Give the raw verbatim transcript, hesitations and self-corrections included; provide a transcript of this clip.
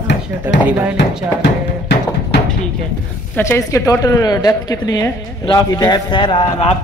अच्छा, तकरीबन इंच आ रहे हैं, ठीक है। अच्छा, इसके टोटल डेप्थ कितनी है? राफ्ट डेप्थ है राफ्ट।